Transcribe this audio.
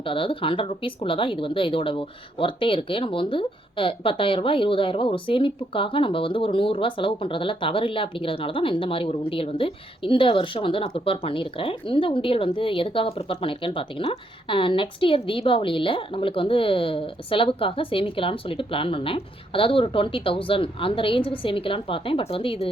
அதாவது 100 ருபீஸ்க்குள்ளே தான் இது வந்து இதோட ஒர்த்தே இருக்குது. நம்ம வந்து 10,000 ரூபா, 20,000 ரூபா ஒரு சேமிப்புக்காக நம்ம வந்து ஒரு 100 ரூவா செலவு பண்ணுறதுல தவறில்லை அப்படிங்கிறதுனால தான் நான் இந்த மாதிரி ஒரு உண்டியல் வந்து இந்த வருஷம் வந்து நான் ப்ரிப்பேர் பண்ணியிருக்கிறேன். இந்த உண்டியல் வந்து எதுக்காக ப்ரிப்பேர் பண்ணியிருக்கேன்னு பார்த்தீங்கன்னா, நெக்ஸ்ட் இயர் தீபாவளியில் நம்மளுக்கு வந்து செலவுக்காக சேமிக்கலாம்னு சொல்லிட்டு பிளான் பண்ணேன். அதாவது ஒரு 20,000 அந்த ரேஞ்சுக்கு சேமிக்கலாம்னு பார்த்தேன். பட் வந்து இது